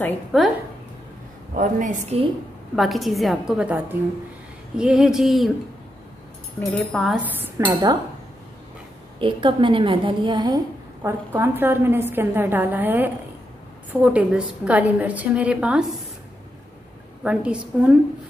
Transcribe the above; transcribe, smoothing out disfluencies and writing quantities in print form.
Side पर, और मैं इसकी बाकी चीज़ें आपको बताती हूँ। ये है जी मेरे पास मैदा, 1 कप मैंने मैदा लिया है और कॉर्नफ्लावर मैंने इसके अंदर डाला है 4 टेबलस्पून। काली मिर्च है मेरे पास 1 टीस्पून।